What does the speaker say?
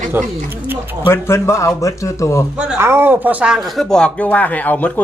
เพิ่นบ่เอาเบิดซุตัว เอาพอสร้างก็คือบอกอยู่ว่าให้เอาหมด